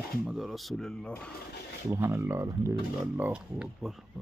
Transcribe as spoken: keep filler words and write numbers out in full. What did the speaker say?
मोहम्मद रसूलुल्लाह। सुभान अल्लाह, अल्हम्दुलिल्लाह, अल्लाहु अकबर।